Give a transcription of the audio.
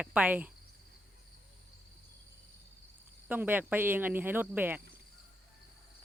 กไป ต้องแบกไปเอง อันนี้ให้รถแบก